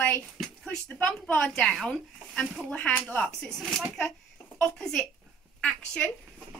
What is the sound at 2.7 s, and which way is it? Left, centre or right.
Speech, left.